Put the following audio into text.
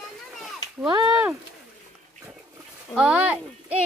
Wow. Ôi.